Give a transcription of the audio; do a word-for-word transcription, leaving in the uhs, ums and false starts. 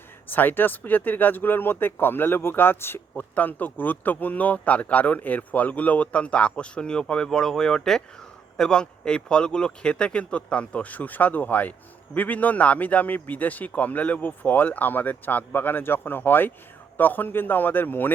Citrus প্রজাতির গাছগুলোর মধ্যে কমলালেবু গাছ অত্যন্ত গুরুত্বপূর্ণ, তার কারণ এর ফলগুলো অত্যন্ত আকর্ষণীয়ভাবে বড় হয়ে ওঠে এবং এই ফলগুলো খেতে কিন্তু অত্যন্ত সুস্বাদু হয়। বিভিন্ন নামি দামি বিদেশি কমলালেবু ফল আমাদের ছাদ বাগানে যখন হয় তখন কিন্তু আমাদের মনে।